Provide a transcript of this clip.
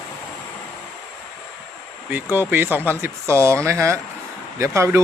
วีโก้ปี 2012 นะฮะ เดี๋ยวพาไปดู